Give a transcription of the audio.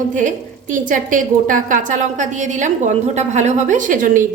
মধ্যে 3-4টে গোটা কাঁচা লঙ্কা দিয়ে দিলাম, গন্ধটা ভালো হবে সেজন্যই।